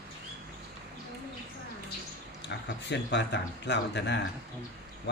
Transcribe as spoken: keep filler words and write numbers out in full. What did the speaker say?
อ่ะครับเซียนปาตานลาวพัฒนา ครับผม